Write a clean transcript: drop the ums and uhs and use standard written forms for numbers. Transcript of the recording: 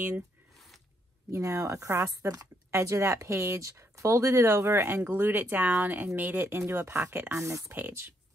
You know, across the edge of that page, folded it over and glued it down and made it into a pocket on this page.